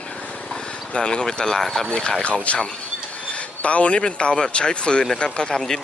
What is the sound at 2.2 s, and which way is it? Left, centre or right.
Speech, left.